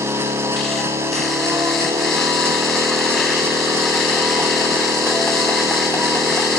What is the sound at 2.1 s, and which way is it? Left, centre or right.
Vehicle, right.